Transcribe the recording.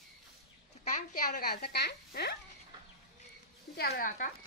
Cá treo được à sao cá? Hả? Treo được à cá?